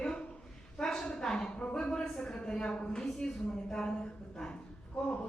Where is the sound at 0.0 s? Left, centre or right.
Left.